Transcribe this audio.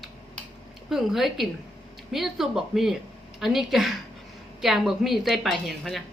เพิ่งเคยกิน มีซุปบักมี่ อันนี้แกงบักมี่ใส่ปลาแห้งพะนะ